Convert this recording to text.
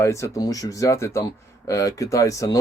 Тому що взяти там китайця.